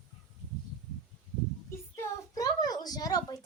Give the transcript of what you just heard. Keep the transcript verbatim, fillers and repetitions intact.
І спробую вже робити.